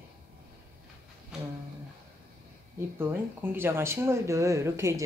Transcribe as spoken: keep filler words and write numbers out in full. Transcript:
어, 이쁜 공기정화 식물들 이렇게 이제.